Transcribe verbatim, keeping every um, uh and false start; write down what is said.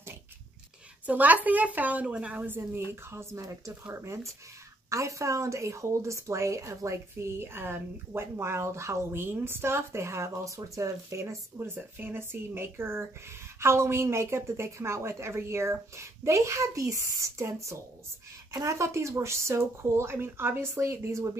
Think. So last thing I found when I was in the cosmetic department, I found a whole display of like the um, Wet n Wild Halloween stuff. They have all sorts of fantasy, what is it, Fantasy Maker Halloween makeup that they come out with every year. They had these stencils, and I thought these were so cool. I mean, obviously these would be